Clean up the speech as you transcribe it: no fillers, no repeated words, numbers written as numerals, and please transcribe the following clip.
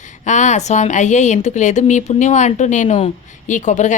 స్వామి అయ్యే ఎందుకు లేదు, మీ పుణ్యమా అంటూ నేను ఈ కొబ్బరికాయ.